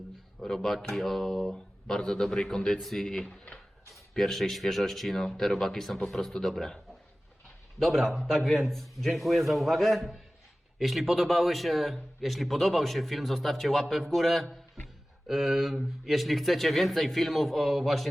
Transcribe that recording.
Robaki o bardzo dobrej kondycji i pierwszej świeżości. No, te robaki są po prostu dobre. Dobra, tak więc dziękuję za uwagę. Jeśli podobał się film, zostawcie łapę w górę. Jeśli chcecie więcej filmów o właśnie